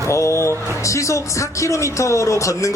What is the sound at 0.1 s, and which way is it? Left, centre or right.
A man's voice, left.